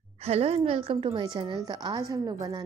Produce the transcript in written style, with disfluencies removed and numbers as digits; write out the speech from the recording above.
Hello and welcome to my channel. तो आज हम लोग बनाने